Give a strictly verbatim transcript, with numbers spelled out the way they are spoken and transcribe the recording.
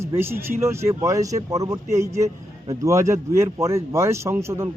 বেশি ছিল, সে বয়সের পরবর্তী এই যে দু হাজার দুইয়ের পরে বয়স সংশোধন।